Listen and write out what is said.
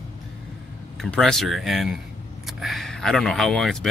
compressor, and I don't know how long it's been.